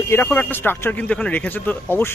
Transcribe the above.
এরকম একটা স্ট্রাকচার কিন্তু এখানে রেখেছে। তো অবশ্যই।